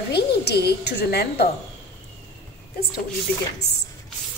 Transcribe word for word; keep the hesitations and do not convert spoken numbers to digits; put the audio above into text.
Rainy Day to Remember. The story begins.